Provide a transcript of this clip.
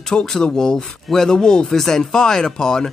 Talk to the wolf, where the wolf is then fired upon.